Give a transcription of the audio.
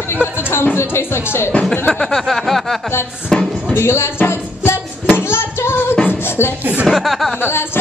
That's a Tums and it tastes like shit. Let's legalize drugs. Let's legalize drugs. Let's legalize drugs.